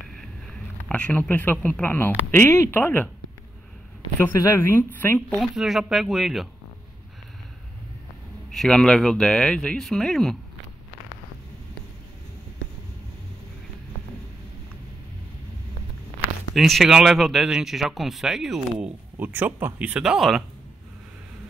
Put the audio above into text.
Acho que não precisa comprar não. Eita, olha. Se eu fizer 20, 100 pontos eu já pego ele, ó. Chegar no level 10, é isso mesmo? Se a gente chegar no level 10, a gente já consegue o Choppa? Isso é da hora.